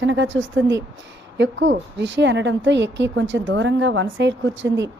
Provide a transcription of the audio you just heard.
చూస్తుంది. ఎక్కు రిషి అనడంతో ఎక్కి కొంచెం దూరంగా వన్ సైడ్ కూర్చుంది.